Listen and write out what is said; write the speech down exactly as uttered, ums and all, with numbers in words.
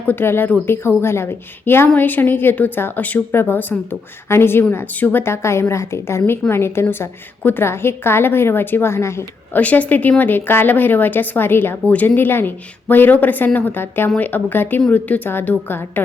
कुत्र्याला रोटी खाऊ घालावे. यामुळे शनिकेतूचा अशुभ प्रभाव संपतो आणि जीवनात शुभता कायम राहते. धार्मिक मान्यतेनुसार कुत्रा हे कालभैरवाचे वाहन आहे. अशा स्थितीमध्ये कालभैरवाच्या स्वारीला भोजन दिल्याने भैरव प्रसन्न होतात. त्यामुळे अपघाती मृत्यूचा धोका टळतो.